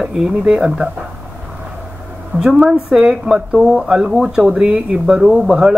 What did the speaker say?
ಏನಿದೆ ಅಂತ. ಜುಮ್ಮನ್ ಶೇಖ್ ಮತ್ತು ಅಲ್ಗು ಚೌಧರಿ ಇಬ್ಬರು ಬಹಳ.